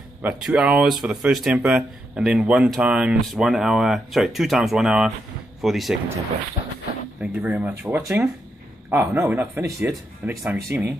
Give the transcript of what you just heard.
About 2 hours for the first temper, and then 1 times 1 hour, sorry, 2 times 1 hour for the second temper. Thank you very much for watching. Oh no, we're not finished yet. The next time you see me,